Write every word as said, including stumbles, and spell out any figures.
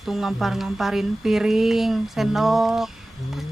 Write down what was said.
Tuh ngampar-ngamparin piring, sendok.